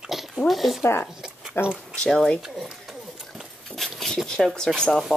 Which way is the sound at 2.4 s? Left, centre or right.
Centre.